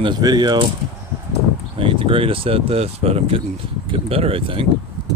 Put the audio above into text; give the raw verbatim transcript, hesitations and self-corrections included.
This video, I ain't the greatest at this, but I'm getting getting better, I think.